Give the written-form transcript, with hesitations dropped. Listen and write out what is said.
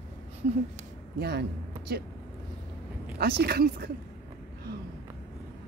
にゃんちゅ。足噛みつく。